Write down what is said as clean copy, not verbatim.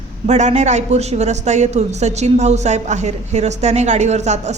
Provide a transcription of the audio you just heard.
भडाणे रायपूर शिवरस्ता येथून सचिन भाऊसाहेब आहेर हे रस्त्याने गाडीवर जात.